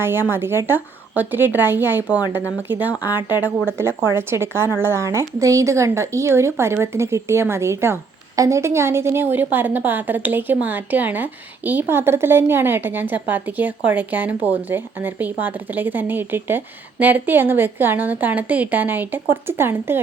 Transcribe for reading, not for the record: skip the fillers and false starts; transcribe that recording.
ആയാൽ മതി കേട്ടോ. ഒത്തിരി ഡ്രൈ ആയി പോകണ്ട. നമുക്കിത് ആട്ടയുടെ കൂട്ടത്തിൽ കുഴച്ചെടുക്കാനുള്ളതാണ്. ഇത് കണ്ടോ, ഈ ഒരു പരുവത്തിന് കിട്ടിയാൽ മതി കേട്ടോ. എന്നിട്ട് ഞാനിതിനെ ഒരു പരന്ന പാത്രത്തിലേക്ക് മാറ്റുകയാണ്. ഈ പാത്രത്തിൽ തന്നെയാണ് കേട്ടോ ഞാൻ ചപ്പാത്തിക്ക് കുഴയ്ക്കാനും പോകുന്നത്. അന്നേരം ഈ പാത്രത്തിലേക്ക് തന്നെ ഇട്ടിട്ട് നിരത്തി അങ്ങ് വെക്കുകയാണ്. ഒന്ന് തണുത്ത് കിട്ടാനായിട്ട്. കുറച്ച് തണുത്ത്.